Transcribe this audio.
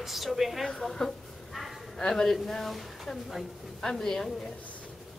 Still be a handful. I wouldn't know. I'm the youngest.